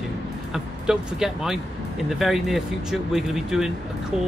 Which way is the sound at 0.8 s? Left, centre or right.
Centre.